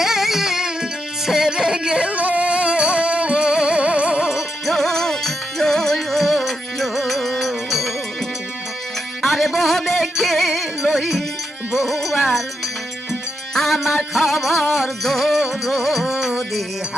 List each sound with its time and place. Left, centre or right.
0.0 s music: centre
2.0 s music: right
4.6 s music: centre
9.2 s music: centre
13.5 s music: centre